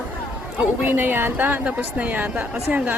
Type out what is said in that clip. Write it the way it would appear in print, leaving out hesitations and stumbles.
Uuwi na yata, tapos na yata. Kasi hanggang